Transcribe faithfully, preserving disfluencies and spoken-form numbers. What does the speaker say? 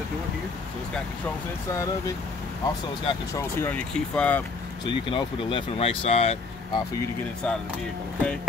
The door here, so it's got controls inside of it. Also, it's got controls here on your key fob, so you can open the left and right side uh, for you to get inside of the vehicle, okay?